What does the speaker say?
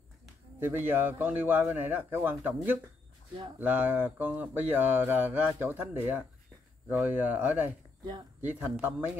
Thì bây giờ con đi qua bên này đó, cái quan trọng nhất là con bây giờ là ra chỗ thánh địa rồi ở đây chỉ thành tâm mấy.